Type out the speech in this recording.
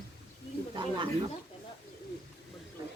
กินตามหลังเนาะ